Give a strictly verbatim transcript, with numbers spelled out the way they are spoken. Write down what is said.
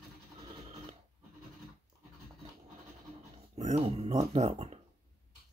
Well, not that one.